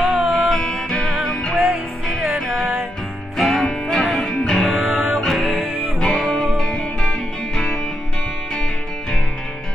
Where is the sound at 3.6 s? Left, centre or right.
Centre.